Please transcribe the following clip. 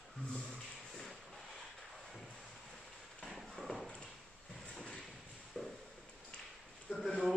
Aspetta.